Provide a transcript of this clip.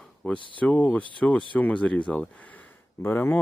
Ось цю, ось цю, ось цю ми зрізали. Беремо.